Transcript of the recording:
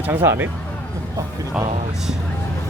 장사 안 해? 아, 씨.